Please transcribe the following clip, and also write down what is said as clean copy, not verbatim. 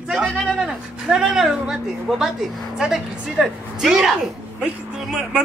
Não, não, não, não, não, não, não, bate, bate. Sai daqui, sai daqui. Tira! Mas.